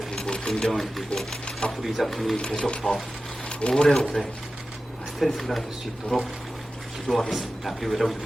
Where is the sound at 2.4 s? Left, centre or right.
Left.